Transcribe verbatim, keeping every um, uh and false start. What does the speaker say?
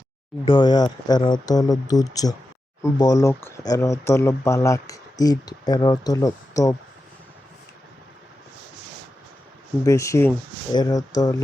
Drawer এর অর্থ হলো দুর্য। বলক এর অর্থ হলো বালাক। ইট এর অর্থ হলো তব। বেসিন এর অর্থ হলো।